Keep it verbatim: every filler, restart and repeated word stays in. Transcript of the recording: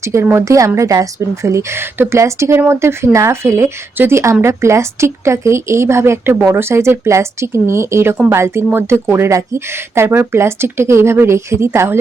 প্লাস্টিকের মধ্যেই আমরা ডাস্টবিন ফেলি। তো প্লাস্টিকের মধ্যে না ফেলে যদি আমরা প্লাস্টিকটাকেই এইভাবে একটা বড় সাইজের প্লাস্টিক নিয়ে এইরকম বালতির মধ্যে করে রাখি, তারপর প্লাস্টিকটাকে এইভাবে রেখে দিই, তাহলে।